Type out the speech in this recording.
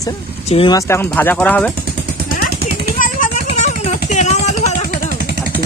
চিংড়ি মাছটা এখন ভাজা করা হবে। চিংড়ি মাছ ভাজা করা হবে না, তেলা মাছ ভাজা করা হবে। আর।